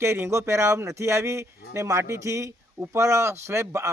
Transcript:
કે રીંગો પહેરાવવામાં નથી આવી ને માટીથી ઉપર સ્લેબ.